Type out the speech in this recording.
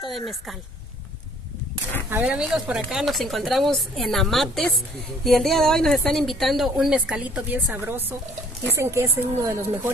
De mezcal. A ver, amigos, por acá nos encontramos en Amates y el día de hoy nos están invitando un mezcalito bien sabroso. Dicen que es uno de los mejores.